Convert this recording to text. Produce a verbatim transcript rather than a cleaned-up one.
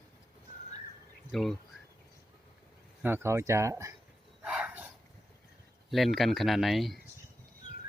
ดู ว่าเขาจะ เล่นกันขนาดไหน